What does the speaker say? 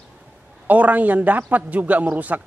Orang yang dapat juga merusak